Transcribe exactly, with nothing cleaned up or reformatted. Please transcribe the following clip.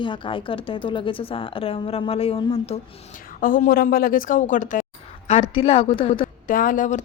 ह्या काय करताय? तो लगेचच रमाला येऊन म्हणतो, अहो मुरंबा लगेच का उघडताय? आरतीला अगोदर त्या आल्यावर.